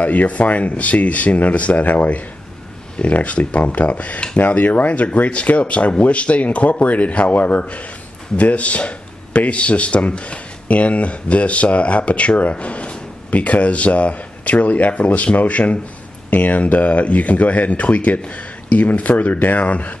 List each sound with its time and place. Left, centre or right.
0.0 s speech: left